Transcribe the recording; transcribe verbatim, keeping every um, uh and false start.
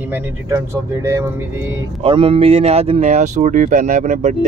Many returns of the day mummy ji. और mummy जी ने आज नया सूट भी पहना है अपने बर्थडे।